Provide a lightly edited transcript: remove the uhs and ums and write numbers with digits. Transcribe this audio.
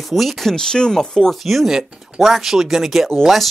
If we consume a fourth unit, we're actually going to get less